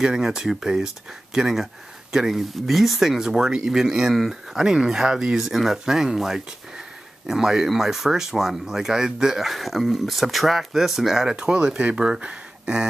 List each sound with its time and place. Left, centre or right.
0.0 s speech: centre